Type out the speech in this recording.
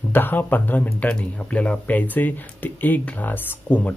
10-15 मिनिटांनी आपल्याला प्यायचे ते एक ग्लास कोमट.